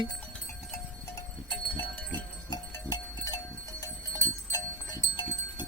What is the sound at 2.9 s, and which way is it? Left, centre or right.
Livestock, left.